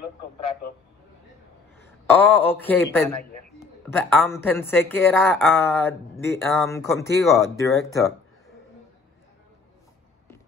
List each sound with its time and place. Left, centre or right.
2.0 s a man's voice: centre